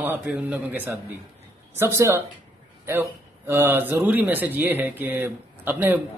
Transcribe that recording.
वहाँ पे उन लोगों के साथ भी। सबसे ज़रूरी मैसेज ये है कि अपने।